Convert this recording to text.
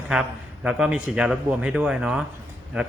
ครับ แล้วก็มีฉีดยาลดบวมให้ด้วยเนาะแล้ว